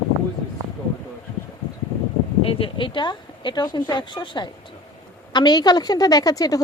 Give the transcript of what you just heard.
এই যে এটাও কিন্তু 160। আমি এই কালেকশনটা দেখাচ্ছি, এটা।